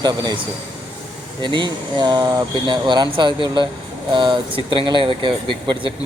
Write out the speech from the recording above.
അഭിനയിച്ചു. ഇനി പിന്നെ വരാൻ സാധ്യതയുള്ള ചിത്രങ്ങൾ ഏതൊക്കെ? Big budget.